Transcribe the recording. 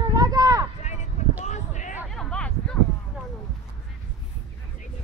Raga!